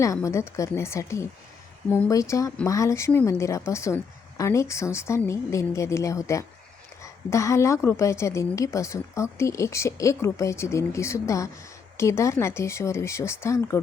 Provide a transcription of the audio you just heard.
मदत करण्यासाठी मुंबईच्या महालक्ष्मी मंदिरापासून अनेक संस्थांनी देणग्या दिल्या होत्या. 10 लाख रुपयाच्या देणगीपासून अगदी 101 रुपयाची देणगीसुद्धा केदारनाथेश्वर विश्वस्थानकडून.